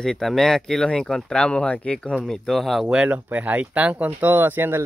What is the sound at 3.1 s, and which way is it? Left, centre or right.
Speech, right.